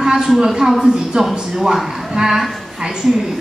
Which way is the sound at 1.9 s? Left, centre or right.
Centre.